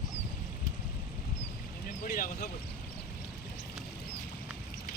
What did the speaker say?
એમને પડી રાખો સપોર્ટ.